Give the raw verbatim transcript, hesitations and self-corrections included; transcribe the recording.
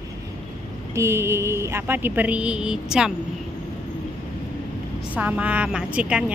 Di apa diberi jam sama majikannya.